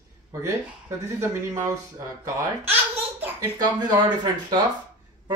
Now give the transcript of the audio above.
Okay, so this is the Minnie Mouse cart. It comes with all different stuff.